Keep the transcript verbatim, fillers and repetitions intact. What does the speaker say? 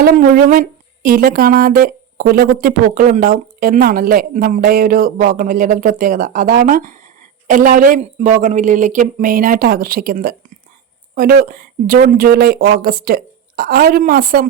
മുഴുവൻ ഇല കാണാതെ കുലകുത്തി പൂക്കളുണ്ടാവും എന്നാണല്ലേ നമ്മുടെ ഒരു ബോഗൺവില്ലയുടെ പ്രത്യേകത. അതാണ് എല്ലാവരെയും ബോഗൺവില്ലയിലേക്ക് മെയിനായിട്ട് ആകർഷിക്കുന്നത്. ഒരു June, July, August ആ ഒരു മാസം.